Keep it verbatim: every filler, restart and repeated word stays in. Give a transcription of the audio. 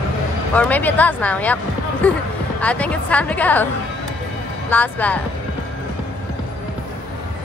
Or maybe it does now, yep. I think it's time to go. Last bet.